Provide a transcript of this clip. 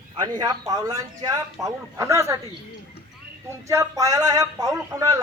आणि ह्या पावलांच्या पाऊल खुणासाठी, तुमच्या पायाला ह्या पाऊल खुणा.